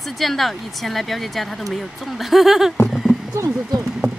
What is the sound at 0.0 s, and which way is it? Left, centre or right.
Speech, centre.